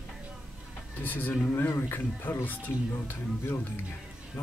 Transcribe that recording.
This is an American paddle steamboat I'm building.